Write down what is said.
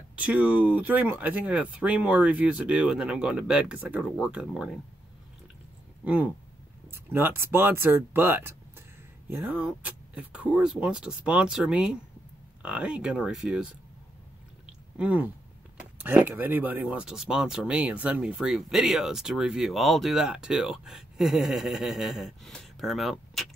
2, 3, I think I got 3 more reviews to do, and then I'm going to bed because I go to work in the morning. Not sponsored, but, you know, if Coors wants to sponsor me, I ain't going to refuse. Heck, if anybody wants to sponsor me and send me free videos to review, I'll do that too. Paramount.